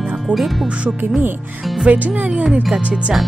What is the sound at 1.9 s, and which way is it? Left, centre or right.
Speech, right.